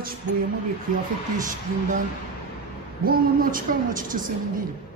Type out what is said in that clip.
Boyama ve kıyafet değişikliğinden bu anlamlar çıkar mı açıkçası emin değilim.